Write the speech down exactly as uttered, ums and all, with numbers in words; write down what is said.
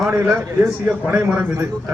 மாநில தேசிய பனை மரம் இது.